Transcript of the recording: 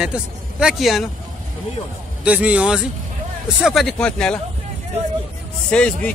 É que ano? 2011. 2011. O senhor pede quanto nela? 6.500.